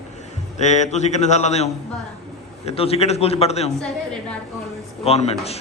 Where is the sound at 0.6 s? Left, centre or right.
Centre.